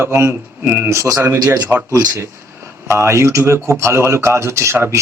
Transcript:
রকম সোশ্যাল মিডিয়ায় ঝড় তুলছে, ইউটিউবে খুব ভালো ভালো কাজ হচ্ছে সারা।